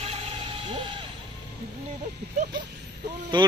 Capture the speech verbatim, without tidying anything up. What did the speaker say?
Oh,